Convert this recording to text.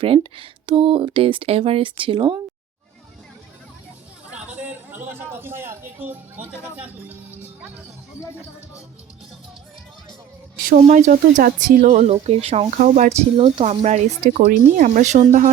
Brand, তো test average ছিল। সময় যত যাচ্ছিল লোকের সংখ্যাও বাড়ছিল, তো আমরা আর স্টে করিনি। আমরা সন্ধ্যা হওয়ার।